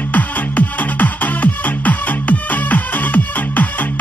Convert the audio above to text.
(no speech)